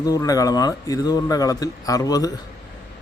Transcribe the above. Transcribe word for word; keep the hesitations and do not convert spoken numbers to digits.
ഇരുന്നൂറിന്റെ കളമാണ്. ഇരുന്നൂറിന്റെ കളത്തിൽ അറുപത്.